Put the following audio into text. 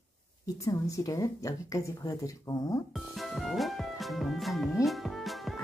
2층 온실은 여기까지 보여드리고 또 다른 영상에.